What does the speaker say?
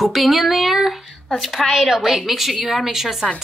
Pooping in there? Let's pry it open. Wait, you got to make sure it's not